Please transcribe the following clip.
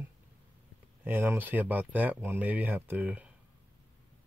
And I'm gonna see about that one. Maybe I have to.